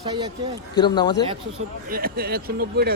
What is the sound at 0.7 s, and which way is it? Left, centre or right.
Speech, centre.